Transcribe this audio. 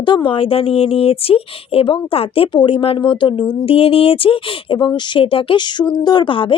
ময়দা নিয়ে নিয়েছি এবং তাতে পরিমাণ মতো নুন দিয়ে নিয়েছি এবং সেটাকে সুন্দরভাবে।